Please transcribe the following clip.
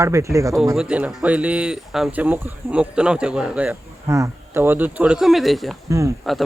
वाढ भेटली का तुम्हाला? हो, होते ना. पहिले आमच्या मुक्त नव्हत्या गाया, तेव्हा दूध थोडं कमी द्यायच्या. आता.